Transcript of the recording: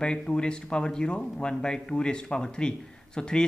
By 2 raised to power 0, 1 by 2 raised to power 3. So 3.